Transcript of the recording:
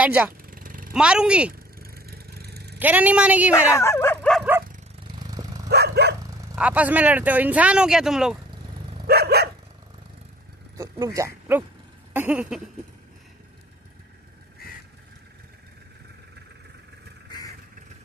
बैठ जा, मारूंगी। कहना नहीं मानेगी मेरा। आपस में लड़ते हो, इंसान हो क्या तुम लोग? तो रुक जा, रुक।